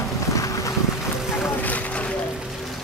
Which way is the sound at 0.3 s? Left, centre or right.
Left.